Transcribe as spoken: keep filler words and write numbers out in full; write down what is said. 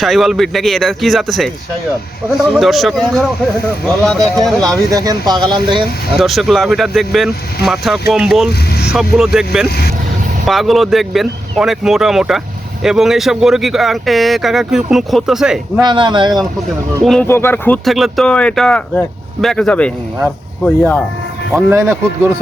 Sahiwal bit নাকি এটা কি জাতেছে? শাহিওয়াল। দর্শক গলা দেখেন, লাভি দেখেন, পাগালান দেখেন। দর্শক লাভিটা দেখবেন, মাথা কম্বল সবগুলো দেখবেন, পাগুলো দেখবেন অনেক মোটা মোটা। এবং এইসব গরু কি কাকা কি কোনো খুঁত আছে? না না না, এগুলো খুঁত না। কোনো প্রকার খুঁত থাকলে তো এটা দেখ ব্যাক যাবে। আর ইয়া অনলাইনে খুদ গরু।